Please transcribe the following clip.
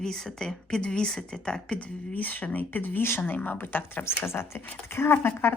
Підвісити, так, підвішений, підвішений, мабуть, так треба сказати. Така гарна карта.